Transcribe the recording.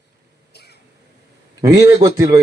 VA ಗೊತ್ತಿಲ್ವ?